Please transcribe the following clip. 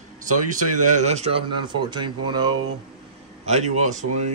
So you see that, that's dropping down to 14.0, 80 watt swing.